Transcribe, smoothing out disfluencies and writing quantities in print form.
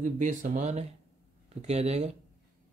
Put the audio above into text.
Base समान है तो क्या आ जाएगा?